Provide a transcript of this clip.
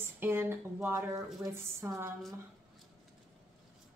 In water with some